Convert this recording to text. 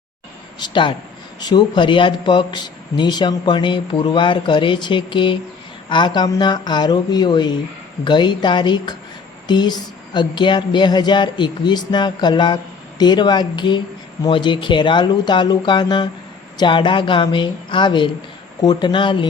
Start. શું ફરિયાદ પક્ષ નિઃશંકપણે પુરવાર કરે છે કે આ કામના આરોપીઓએ ગઈ તારીખ 30/11/2021ના કલાક 13 વાગ્યે મોજે ખેરાલુ તાલુકાના ચાડા ગામે આવેલ કોટના.